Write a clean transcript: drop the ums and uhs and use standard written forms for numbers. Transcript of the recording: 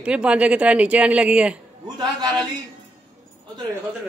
फिर बांदर की तरह नीचे आने लगी है।